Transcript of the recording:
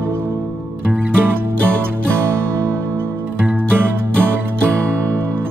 (no speech)